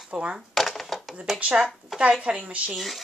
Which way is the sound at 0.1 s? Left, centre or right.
Right.